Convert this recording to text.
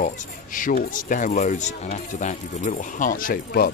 Shorts, downloads, and after that you've got a little heart-shaped button.